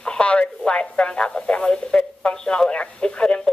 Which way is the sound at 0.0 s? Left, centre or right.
Left.